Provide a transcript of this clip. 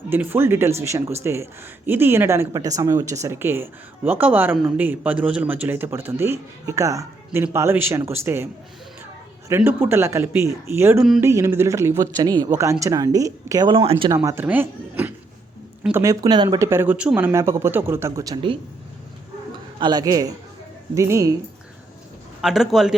దీని full details విషయానికి వస్తే ఇది ఈనడానికి పట్టే సమయం వచ్చేసరికి ఒక వారం నుండి 10 రోజుల మధ్యలో అయితే పడుతుంది. ఇక దీని పాల విషయానికి వస్తే రెండు పూటలా కలిపి 7 నుండి 8 లీటర్లు ఇవ్వచ్చని ఒక అంచనా అండి. కేవలం అంచనా మాత్రమే. ఇంకా మేపుకునే దాన్ని బట్టి పెరగచ్చు, మనం మేపకపోతే ఒకరు తగ్గొచ్చండి. అలాగే దీని అడ్డర్ క్వాలిటీ.